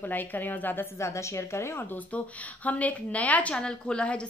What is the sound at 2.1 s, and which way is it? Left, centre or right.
A woman's voice, left.